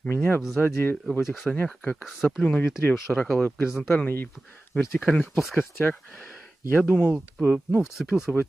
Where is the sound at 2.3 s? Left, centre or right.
Centre.